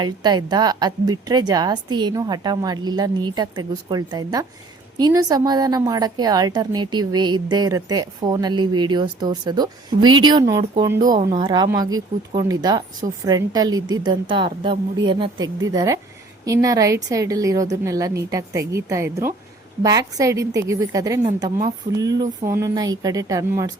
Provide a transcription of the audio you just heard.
ಅಳ್ತಾ ಇದ್ದ. ಅದು ಬಿಟ್ಟರೆ ಜಾಸ್ತಿ ಏನು ಹಠ ಮಾಡಲಿಲ್ಲ, ನೀಟಾಗಿ ತೆಗೆಸ್ಕೊಳ್ತಾ ಇದ್ದ. ಇನ್ನು ಸಮಾಧಾನ ಮಾಡೋಕ್ಕೆ ಆಲ್ಟರ್ನೇಟಿವ್ ವೇ ಇದ್ದೇ ಇರುತ್ತೆ, ಫೋನಲ್ಲಿ ವಿಡಿಯೋಸ್ ತೋರಿಸೋದು. ವಿಡಿಯೋ ನೋಡಿಕೊಂಡು ಅವನು ಆರಾಮಾಗಿ ಕೂತ್ಕೊಂಡಿದ್ದ. ಸೊ ಫ್ರಂಟಲ್ಲಿ ಇದ್ದಿದ್ದಂಥ ಅರ್ಧ ಮುಡಿಯನ್ನು ತೆಗ್ದಿದ್ದಾರೆ. ಇನ್ನು ರೈಟ್ ಸೈಡಲ್ಲಿ ಇರೋದನ್ನೆಲ್ಲ ನೀಟಾಗಿ ತೆಗೀತಾ ಇದ್ರು. ಬ್ಯಾಕ್ ಸೈಡಿನ ತೆಗಿಬೇಕಾದ್ರೆ ನನ್ನ ತಮ್ಮ ಫುಲ್ಲು ಫೋನನ್ನು ಈ ಕಡೆ ಟರ್ನ್ ಮಾಡಿಸ್ಕೊಂಡು.